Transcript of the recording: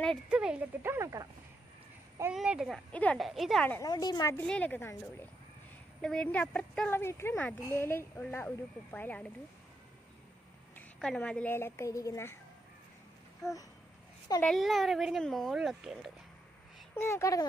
എടുത്ത് വെയിലത്തിട്ട് ഉണക്കണം. എന്നിട്ട് ഇതുണ്ട്, ഇതാണ് നമ്മുടെ ഈ മതിലയിലൊക്കെ കണ്ടൂലേ, വീടിന്റെ അപ്പുറത്തുള്ള വീട്ടിൽ മതിലേൽ ഉള്ള ഒരു കുപ്പായിലാണിത്. കണ്ടോ മതിലേലൊക്കെ ഇരിക്കുന്ന. കണ്ടോ, എല്ലാവരുടെ വീടിന്റെ മുകളിലൊക്കെ ഉണ്ട് ഇങ്ങനെ കിടക്കുന്നു.